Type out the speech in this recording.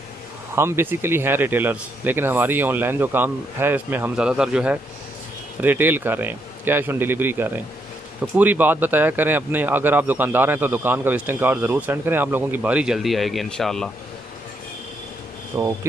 हम बेसिकली हैं रिटेलर्स, लेकिन हमारी ऑनलाइन जो काम है इसमें हम ज़्यादातर जो है रिटेल कर रहे हैं, cash on delivery कर रहे हैं। तो पूरी बात बताया करें अपने, अगर आप दुकानदार हैं तो दुकान का विजिटिंग कार्ड ज़रूर सेंड करें, आप लोगों की बारी जल्दी आएगी इंशाअल्लाह। तो।